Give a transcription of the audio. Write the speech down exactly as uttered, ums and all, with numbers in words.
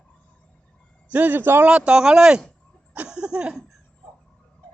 ซื้อสิบสองล้อต่อเขาเลย